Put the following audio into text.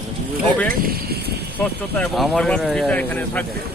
হবে, স্বচ্ছতা এবং জবাবদিহিতা এখানে থাকবে।